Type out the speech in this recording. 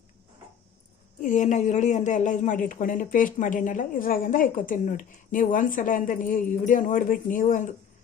ಇದೇನು ಈರುಳ್ಳಿ ಅಂದ್ರೆ ಎಲ್ಲ ಇದು ಮಾಡಿ ಇಟ್ಕೊಂಡೇನಿ, ಪೇಸ್ಟ್ ಮಾಡೀನಲ್ಲ, ಇದ್ರಾಗಂದ ಹಾಕೋತೀನಿ ನೋಡಿರಿ. ನೀವು ಒಂದು ಸಲ ಅಂದ್ರೆ ನೀವು ಈ ವಿಡಿಯೋ ನೋಡಿಬಿಟ್ಟು ನೀವು ಒಂದು.